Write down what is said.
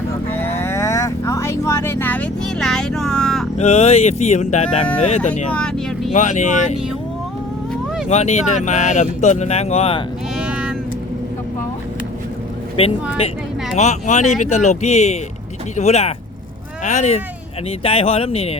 แหม เอาไอ้งอได้หนาเวทีหลายเนาะ เอ้ย FC มันดังเลยตอนเนี้ย ไอ้งอเดี๋ยวนี้ เงาะนี่ ไอ้งอนี่โอ้ย เงาะนี่ได้มาดับต้นแล้วนะเงาะ แมนกระเป๋า เป็นเงาะนี่เป็นตลกที่วุฒิอ่ะ นี่อันนี้ใจพอแล้วนี่เนี่ย